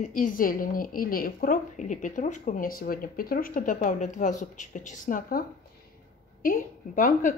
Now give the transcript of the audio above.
Из зелени или укроп, или петрушка. У меня сегодня петрушка. Добавлю 2 зубчика чеснока и банка